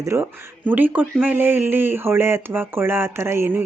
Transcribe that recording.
ಮುಡಿ ಕೊಟ್ಟ ಮೇಲೆ ಇಲ್ಲಿ ಹೊಳೆ ಅಥವಾ ಕೊಳ ಆ ಥರ ಏನೂ.